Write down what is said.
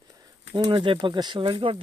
Uno d'epoca se la ricorda.